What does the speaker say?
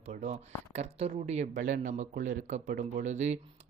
கர்த்தருடைய பலன் நமக்குள் இருக்கப்படும் பொழுது.